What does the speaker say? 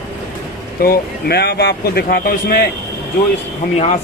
तो मैं अब आपको दिखाता हूँ इसमें जो हम यहाँ।